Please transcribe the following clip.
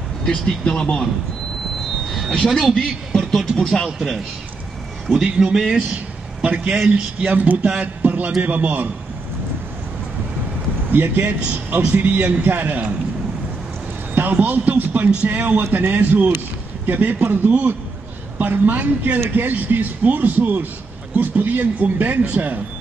Que estic de la mort. Això no ho dic per tots vosaltres, ho dic només per aquells qui han votat per la meva mort. I aquests els diria encara: tal volta us penseu, atenesos, que m'he perdut per manca d'aquells discursos que us podien convèncer.